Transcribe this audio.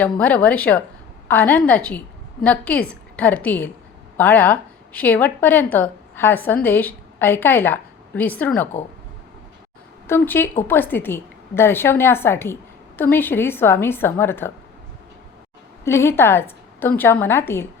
100 वर्ष आनंदाची नक्कीच ठरतील. बाळा, शेवटपर्यंत हा संदेश ऐकायला विसरू नको. तुमची उपस्थिती दर्शवण्यासाठी तुम्ही श्री स्वामी समर्थ लिहिताच तुमच्या मनातील.